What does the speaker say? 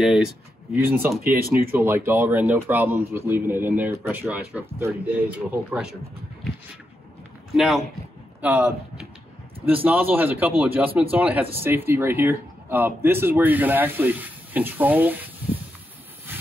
Days. You're using something pH neutral like Dahlgren, no problems with leaving it in there pressurized for up to 30 days. It'll hold pressure. Now, this nozzle has a couple adjustments on it. It has a safety right here. This is where you're going to actually control.